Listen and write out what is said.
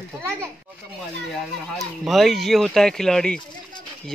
भाई ये होता है खिलाड़ी।